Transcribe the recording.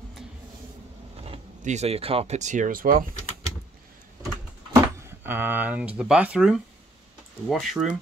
These are your carpets here as well. And the bathroom, the washroom.